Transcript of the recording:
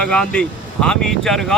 గాంధీ హామీ ఇచ్చారు.